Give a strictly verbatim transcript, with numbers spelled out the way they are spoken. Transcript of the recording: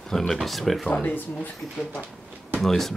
It might be spread from. It's mosquito bite. No, it's.